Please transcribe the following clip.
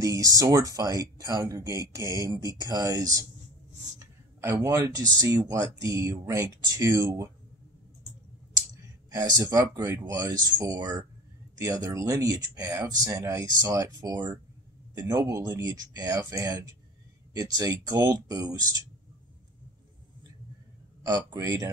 The Swordfight Kongregate game because I wanted to see what the rank 2 passive upgrade was for the other lineage paths, and I saw it for the Noble lineage path, and it's a gold boost upgrade.